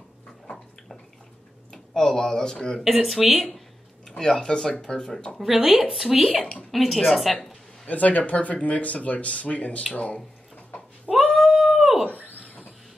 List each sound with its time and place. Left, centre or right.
2.0 s speech: centre
2.8 s speech: centre
4.2 s speech: centre
5.3 s a woman's voice: centre
7.8 s speech: left
11.3 s cat: centre